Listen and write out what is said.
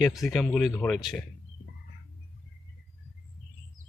ক্যাপসিকামগুলি ধরেছে।